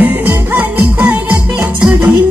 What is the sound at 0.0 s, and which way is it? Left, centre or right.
Music, right.